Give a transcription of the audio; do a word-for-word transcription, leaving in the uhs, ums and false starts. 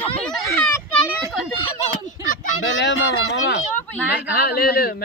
లేదు మామ, మామ. ఆ, లేదు లేదు.